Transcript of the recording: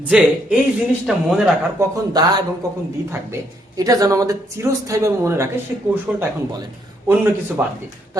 যে এই জিনিসটা মনে রাখার, কখন দা এবং কখন দি থাকবে, এটা যেন আমাদের চিরস্থায়ীভাবে মনে রাখে, সে কৌশলটা এখন বলেন, অন্য কিছু বাদ দিয়ে।